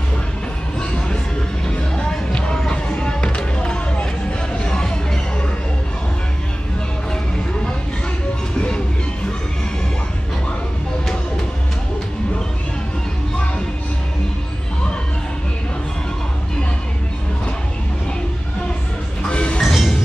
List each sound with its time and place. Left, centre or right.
0.7 s music: left
2.5 s a sound: centre
3.0 s music: left
8.5 s music: left
19.2 s music: left
19.6 s music: centre